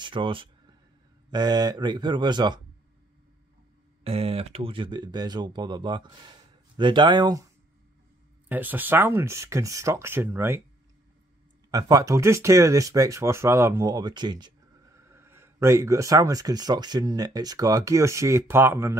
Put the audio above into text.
Straws. Right, where was I? I've told you about the bezel, blah, blah, blah. The dial, it's a sandwich construction, right? In fact, I'll just tell you the specs first rather than what I would change. Right, you've got a sandwich construction. It's got a guilloche pattern in